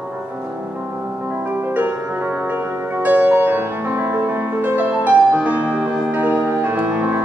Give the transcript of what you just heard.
(no speech)